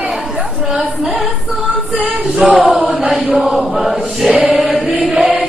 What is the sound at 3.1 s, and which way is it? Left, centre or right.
Chant, centre.